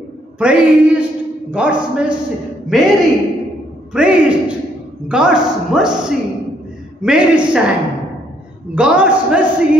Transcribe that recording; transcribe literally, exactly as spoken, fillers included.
Praised God's mercy. Mary praised God's mercy. Mary sang, God's mercy.